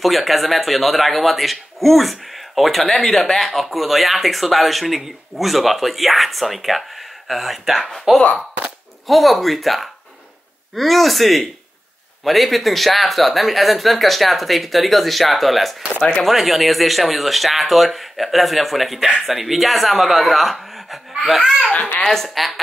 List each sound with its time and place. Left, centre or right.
0.0 s speech: centre
8.1 s speech: centre
9.0 s speech: centre
20.7 s wail: centre
21.7 s a child's voice: left
22.0 s speech: centre